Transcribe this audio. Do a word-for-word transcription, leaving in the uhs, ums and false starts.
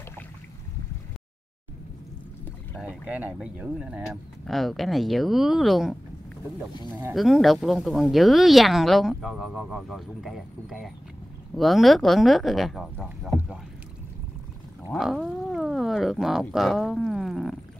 Đây, cái này mới giữ nữa nè em. Ừ, cái này giữ luôn. Cứng đục luôn nè ha. Cứng đục luôn, còn giữ dằn luôn. Rồi rồi rồi rồi rồi, cung cây à, cung cây à. Gọn nước, gọn nước rồi kìa. Rồi rồi rồi rồi. Ồ, được một con.